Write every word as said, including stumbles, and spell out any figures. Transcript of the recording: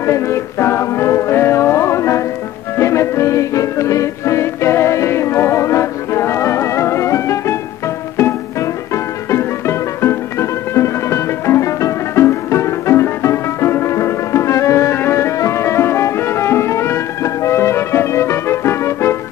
Νύχτα μου αιώνας και με πνίγει θλίψη και η μοναξιά.